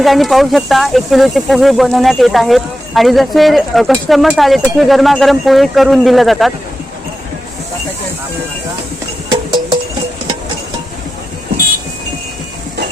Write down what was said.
ठिकाणी पाहू शकता, 1 किलोचे पोहे बनवण्यात येत आहेत आणि जसे कस्टमर्स आले तसे गरमागरम पोहे करून दिले जातात.